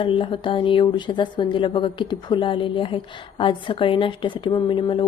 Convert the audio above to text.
होता आणि एवढ्याशा जास्वंदीला बघा किती फुलं आलेली आहेत. आज सकाळी नाश्त्यासाठी मम्मीने मला.